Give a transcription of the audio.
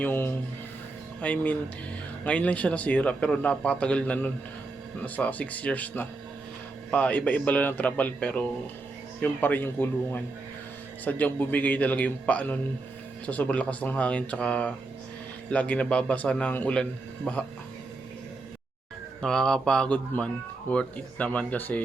Yung, I mean, ngayon lang siya nasira pero napakatagal na nun. Nasa 6 years na. Pa iba-iba lang ng trapal pero yung pa rin yung kulungan. Sadyang bumigay talaga yung paa nun sa sobrang lakas ng hangin tsaka lagi nababasa ng ulan, baha. Nakakapagod man, worth it naman kasi.